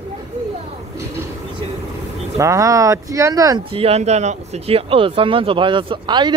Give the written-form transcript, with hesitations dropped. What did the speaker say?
然后吉安站了，17:23所拍的是 I。